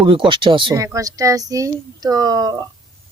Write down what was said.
খুবই কষ্টে আছো। হ্যাঁ, কষ্টে আছি তো।